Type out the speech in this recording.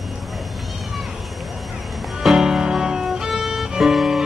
(no speech)